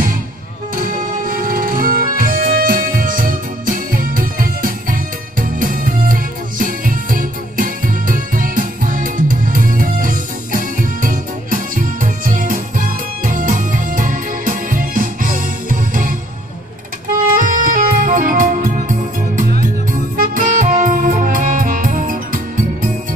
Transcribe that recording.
(no speech)